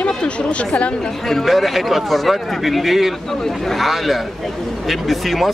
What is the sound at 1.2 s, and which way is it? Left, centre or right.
Speech, centre.